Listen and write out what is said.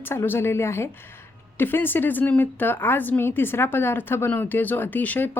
चालू झालेली आहे. टिफिन सिरीजनिमित्त आज मी तिसरा पदार्थ बनवते, जो अतिशय.